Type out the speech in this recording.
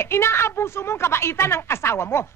Inaabuso mong kabaitan ng asawa mo.